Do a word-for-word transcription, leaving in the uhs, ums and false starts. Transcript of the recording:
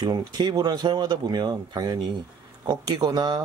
지금 케이블은 사용하다 보면 당연히 꺾이거나.